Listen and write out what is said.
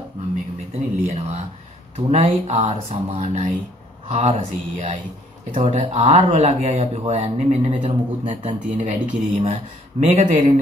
මම මේක මෙතනින් ලියනවා. 3යි R සමානයි 400යි. එතකොට R වල අගයයි අපි හොයන්නේ. මෙන්න මෙතන මුකුත් නැත්තම් තියෙන වැඩි කිරීම. මේක තේරෙන්නේ.